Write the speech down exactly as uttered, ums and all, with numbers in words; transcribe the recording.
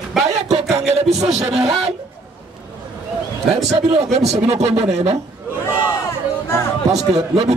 Baye kokangela biso général. Nayebisa bino, nakoyebisa bino kombo na ye, non? Parce que lobi.